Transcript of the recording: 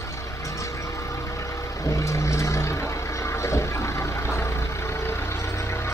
(no speech)